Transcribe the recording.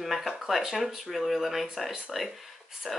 Makeup collection. It's really, really nice actually. So.